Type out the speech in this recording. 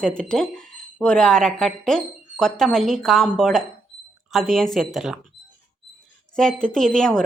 சேர்த்துட்டு ஒரு அரை கட்டு கொத்தமல்லி காம்போட அதையும் சேர்த்துடலாம். சேர்த்துட்டு இதையும் ஒரு